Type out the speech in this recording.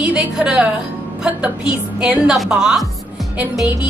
They could have put the piece in the box and maybe